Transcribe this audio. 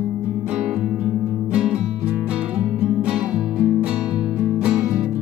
(no speech)